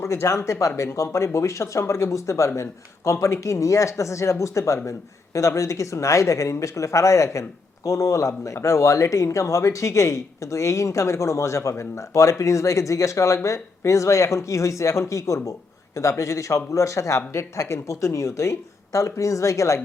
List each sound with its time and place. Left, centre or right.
0.0 s speech: left